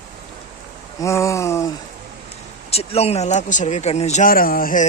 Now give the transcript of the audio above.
हाँ, चितलोंग नाला को सर्वे करने जा रहा है।